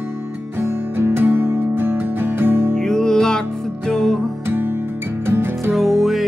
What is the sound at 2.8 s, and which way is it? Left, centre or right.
Music, centre.